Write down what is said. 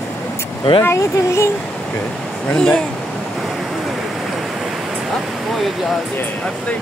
All right. How are you doing? Good. Running back.